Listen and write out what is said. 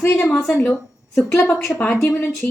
ఆశ్వయుజ మాసంలో శుక్లపక్ష పాడ్యమి నుంచి.